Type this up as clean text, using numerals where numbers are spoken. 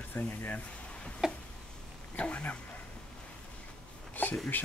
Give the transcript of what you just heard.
Thing again. Come on up. Sit yourself.